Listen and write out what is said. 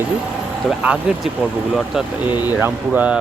তবে আগের যে পর্বগুলো, অর্থাৎ এই রামপুরা